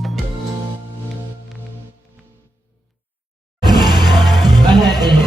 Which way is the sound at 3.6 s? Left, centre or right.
Centre.